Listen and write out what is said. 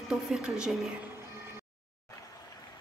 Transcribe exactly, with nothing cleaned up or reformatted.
بالتوفيق للجميع.